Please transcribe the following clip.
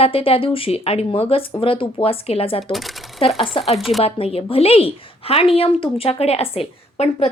जाते त्या दिवशी आणि मगच व्रत उपवास केला जातो, तर असं अजिबात नाहीये. भलेही हा नियम तुमच्याकडे असेल, पण.